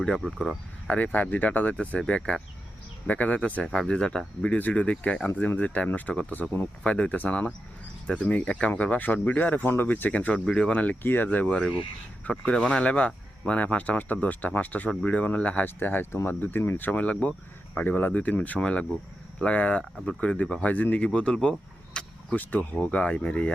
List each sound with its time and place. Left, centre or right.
0.2 s speech: centre
0.9 s speech: left
3.6 s speech: centre; by 11.4 s left
11.4 s speech: centre
22.0 s vehicle: centre
22.4 s speech: left